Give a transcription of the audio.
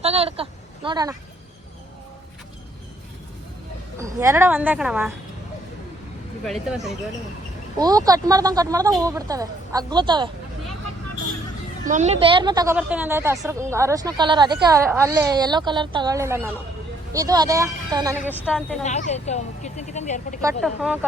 ತಗ ಹಿಡ್ಕ ನೋಡೋಣ. ಎರಡು ಒಂದೇ ಕಣವ. ಬೆಳಿತಾವಂತ ನಿಜವಾಗ್ಲೂ. ಹೂವು ಕಟ್ ಮಾಡ್ದಂಗೆ ಕಟ್ ಮಾಡ್ದಂಗೆ ಹೂವು ಬಿಡ್ತವೆ, ಅಗ್ಲುತ್ತವೆ. ಮಮ್ಮಿ ಬೇರ್ನ ತಗೊಬರ್ತೀನಿ ಅಂದಾಯ್ತು, ಹಸ್ರು ಅರಿಶಿನ ಕಲರ್. ಅದಕ್ಕೆ ಅಲ್ಲಿ ಯೆಲ್ಲೋ ಕಲರ್ ತಗೊಳ್ಳಿಲ್ಲ ನಾನು. ಇದು ಅದೇ ನನಗೆ ಇಷ್ಟ ಅಂತೀನಿ. ಕಿತ್ತನ್ ಕಿತ್ತಂದು ಏರ್ಪೋರ್ಟ್. ಕಟ್ಟು, ಹ್ಞೂ.